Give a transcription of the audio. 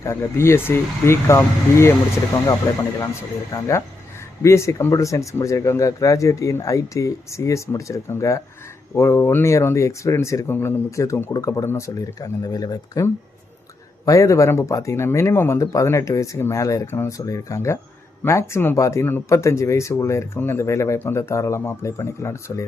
BSc, BCom, BA முடிச்சிருக்கவங்க apply பண்ணிக்கலாம்னு சொல்லியிருக்காங்க. BSc computer science முடிச்சிருக்காங்க, graduate in IT CS முடிச்சிருக்கவங்க, one year வந்து experience இருக்கவங்க வந்து முக்கியத்துவம் கொடுக்கப்படணும்னு சொல்லியிருக்காங்க. இந்த வேலைவாய்ப்புக்கு வயது வரம்பு பார்த்தீங்கன்னா மினிமம் வந்து 18 வயசுக்கு மேலே இருக்கணும்னு சொல்லியிருக்காங்க. மேக்ஸிமம் பார்த்தீங்கன்னா 35 வயசு உள்ளே இருக்கவங்க இந்த வேலை வாய்ப்பு வந்து தாராளமாக அப்ளை பண்ணிக்கலாம்னு சொல்லி.